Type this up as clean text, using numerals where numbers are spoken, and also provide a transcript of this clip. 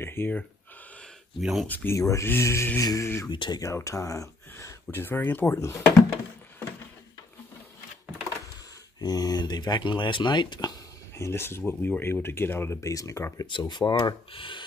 Here, we don't speed rush. We take our time, which is very important. And they vacuumed last night, and this is what we were able to get out of the basement carpet so far.